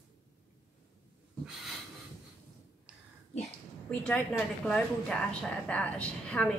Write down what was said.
We don't know the global data about how many.